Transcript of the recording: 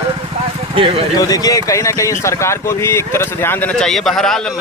तो देखिए, कहीं ना कहीं सरकार को भी एक तरह से ध्यान देना चाहिए। बहरहाल।